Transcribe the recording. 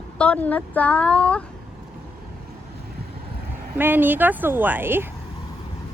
ต้นนะจ๊ะ แม่นี้ก็สวย